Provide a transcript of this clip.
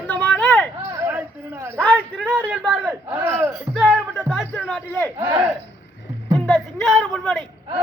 சொந்தமான தாய் திருநாடு என்பார்கள். இப்பேற்பட்ட தாய் திருநாட்டிலே இந்த சிங்கார பொன்மணி.